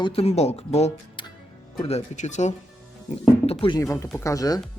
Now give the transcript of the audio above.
Ten bok, bo kurde, wiecie co? To później wam to pokażę.